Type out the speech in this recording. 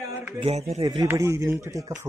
Gather everybody, we need to take a photo.